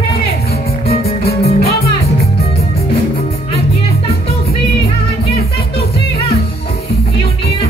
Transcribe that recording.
Mujeres. Omar, aquí están tus hijas, aquí están tus hijas. Y unidas.